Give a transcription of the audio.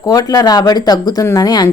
కోట్ల రాబడి తగ్గుతుందని.